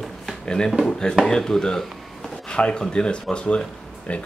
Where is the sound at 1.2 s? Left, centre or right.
Centre.